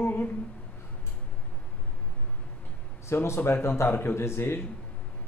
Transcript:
Se eu não souber cantar o que eu desejo,